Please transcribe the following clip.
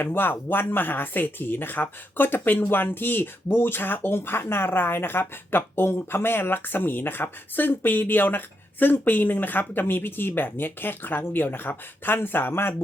กันว่าวันมหาเศรษฐีนะครับ ก็จะเป็นวันที่บูชาองค์พระนารายณ์นะครับ กับองค์พระแม่ลักษมีนะครับ ซึ่งปีหนึ่งนะครับจะมีพิธีแบบนี้แค่ครั้งเดียวนะครับ ท่านสามารถ